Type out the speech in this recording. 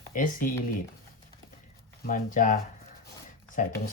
SC Elite มันจะ ใส่ตรง